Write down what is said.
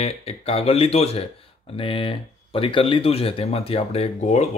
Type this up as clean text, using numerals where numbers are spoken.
એક કાગળ લીધો છે અને પરિકર લીધું છે, તેમાંથી આપણે એક ગોળ.